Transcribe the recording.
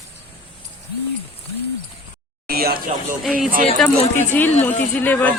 এই যে এটা মতিঝিল, মতিঝিলে এবার।